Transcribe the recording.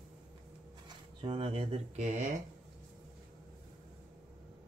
시원하게 해드릴게.